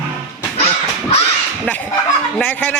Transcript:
ในขณะ